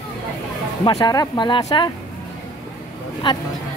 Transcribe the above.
Masarap, malasa. At